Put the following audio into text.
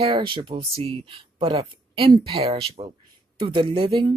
Perishable seed, but of imperishable, through the living